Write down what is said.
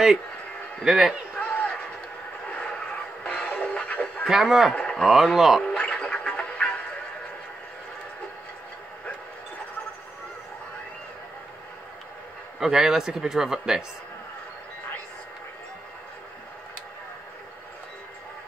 We did it. Camera unlocked. Okay, let's take a picture of this.